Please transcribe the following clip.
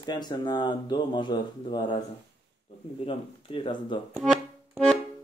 Опускаемся на до мажор два раза. Тут мы берем три раза до.